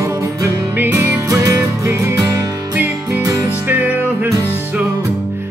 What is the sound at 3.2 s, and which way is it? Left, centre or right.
Music, right.